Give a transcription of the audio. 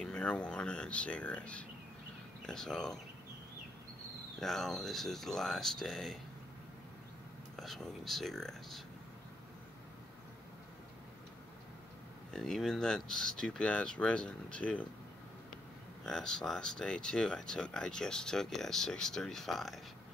Marijuana and cigarettes. And so now this is the last day of smoking cigarettes. And even that stupid ass resin too. That's last day too. I just took it at 6:35.